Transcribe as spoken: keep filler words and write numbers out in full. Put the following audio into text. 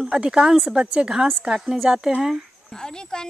अधिकांश बच्चे घास काटने जाते हैं।